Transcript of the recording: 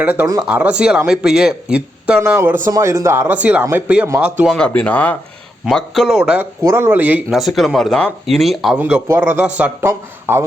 கிடைத்தவுடன் அரசியல் அமைப்பையே, இத்தனை வருஷமாக இருந்த அரசியல் அமைப்பையே மாற்றுவாங்க அப்படின்னா மக்களோட குரல் வலையை நசுக்கிற மாதிரி தான். இனி அவங்க போடுறதா சட்டம், அவங்க.